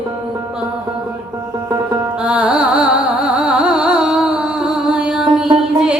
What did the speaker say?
উপায়। আমি যে।